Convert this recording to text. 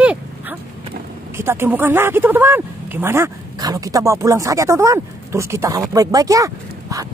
Kita temukan lagi teman-teman. Gimana kalau kita bawa pulang saja teman-teman? Terus kita rawat baik-baik ya.